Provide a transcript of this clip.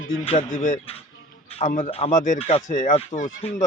দিনটা দিবে আমাদের কাছে এত সুন্দর।